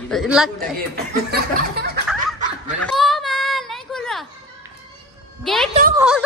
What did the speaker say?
लगता है। Oh man, नहीं खुल रहा। गेट तो खोल।